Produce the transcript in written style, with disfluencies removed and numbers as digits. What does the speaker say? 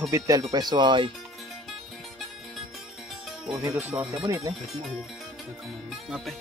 O bitelo pro pessoal aí. Ouvindo o som assim é bonito, né?